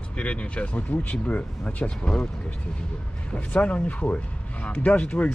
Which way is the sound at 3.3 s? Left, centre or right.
Left.